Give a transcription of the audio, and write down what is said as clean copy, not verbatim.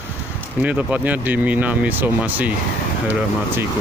Ini tepatnya di Minamisomachi, Haramachi,